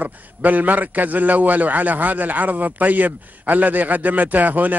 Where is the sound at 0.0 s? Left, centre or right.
Right.